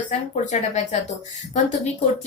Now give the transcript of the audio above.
पुढच्या डब्यात जातो. पण तुम्ही.